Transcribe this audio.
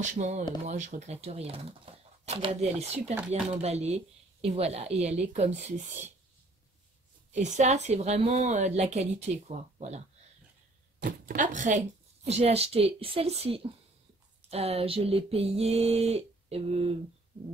Franchement, moi, je regrette rien. Regardez, elle est super bien emballée. Et voilà, et elle est comme ceci. Et ça, c'est vraiment de la qualité, quoi. Voilà. Après, j'ai acheté celle-ci. Je l'ai payée.